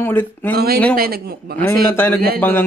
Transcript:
Ulit. Ngayon lang tayo nagmukbang. Ngayon lang tayo nagmukbang ng